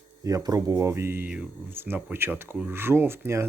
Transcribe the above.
Я пробував її на початку жовтня.